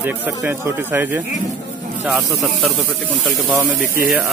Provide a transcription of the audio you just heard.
देख सकते हैं छोटी साइज है, 470 रुपये प्रति क्विंटल के भाव में बिकी है।